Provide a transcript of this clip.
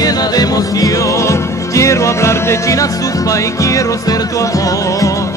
Llena de emoción, quiero hablarte, China Supa, y quiero ser tu amor.